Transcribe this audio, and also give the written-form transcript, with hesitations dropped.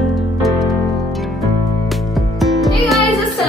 Hey guys,